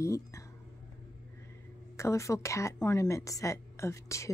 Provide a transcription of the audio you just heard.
Colorful cat ornament set of 2.